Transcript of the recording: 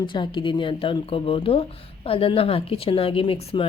ಹಾಕಿದ್ದೀನಿ ಅಂತ ಅಂದ್ಕೋಬೋದು. ಅದನ್ನು ಹಾಕಿ ಚೆನ್ನಾಗಿ ಮಿಕ್ಸ್ ಮಾಡಿ.